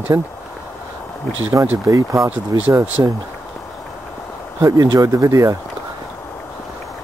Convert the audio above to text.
Which is going to be part of the reserve soon. Hope you enjoyed the video.